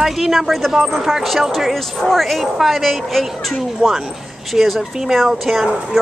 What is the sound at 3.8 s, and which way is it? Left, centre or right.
Speech, centre.